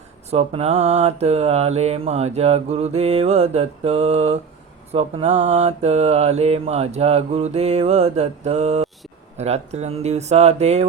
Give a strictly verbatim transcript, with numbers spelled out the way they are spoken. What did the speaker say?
स्वप्नात आले माझ्या गुरुदेव दत्त, स्वप्नात आले माझ्या गुरुदेव दत्त. रात्रंदिवसा देव.